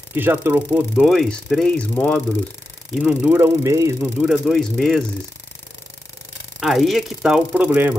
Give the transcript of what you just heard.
Que já trocou 2, 3 módulos e não dura um mês, não dura 2 meses. Aí é que está o problema.